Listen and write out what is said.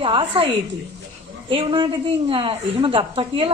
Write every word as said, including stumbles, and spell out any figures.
ආසයි ඉතින්. ඒ වුණාට ඉතින් එහෙම ගත්තා කියලා.